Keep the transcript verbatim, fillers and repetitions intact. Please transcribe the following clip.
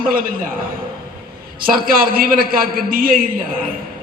ശമ്പളമില്ല, സർക്കാർ ജീവനക്കാർക്ക് D A ഇല്ല.